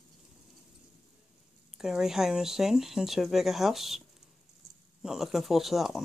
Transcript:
Going to rehome him soon into a bigger house. Not looking forward to that one.